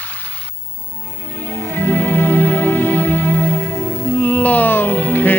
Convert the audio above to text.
Love came.